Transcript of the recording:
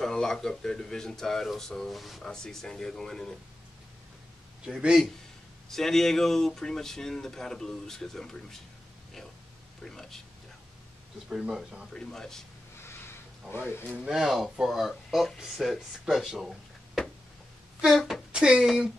Trying to lock up their division title, so I see San Diego winning it. JB. San Diego pretty much in the Pat of Blues because I'm pretty much, yeah, pretty much. Yeah. Just pretty much, huh? Pretty much. All right, and now for our upset special. 15.